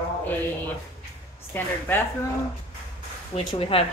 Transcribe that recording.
A standard bathroom, which we have